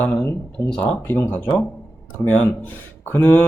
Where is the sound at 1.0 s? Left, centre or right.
Left.